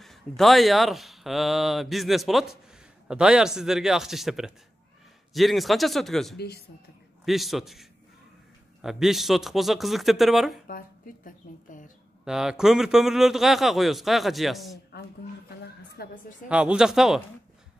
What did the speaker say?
Даяр бизнес болот, даяр сиздерге акча иштеп берет. Жериңиз канча соток өзү? 5 соток. 5 соток. 5 соток болсо, кызыл китептери барбы? Бар, бүт документ даяр. Көмүр пөмүрлөрдү каяка коесуз, каяка жыясыз? Ал көмүркана астына баса берсеңиз. Бул жактабы?